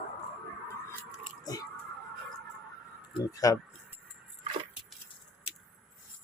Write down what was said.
นี่ครับ